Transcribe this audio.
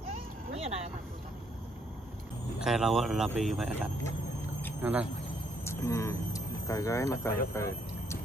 Ni nak Kai lawak lelabi baik adan. Nah. Makai guys, makai makai.